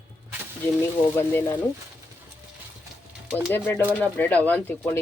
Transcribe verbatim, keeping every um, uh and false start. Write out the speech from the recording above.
ಜಿಮ್ಮಿಗೆ ಹೋಗಿ ಬಂದೆ ನಾನು. ಒಂದೇ ಬ್ರೆಡ್ವನ್ನು ಬ್ರೆಡ್ ಅವ ಅಂತ ತಿಳ್ಕೊಂಡು.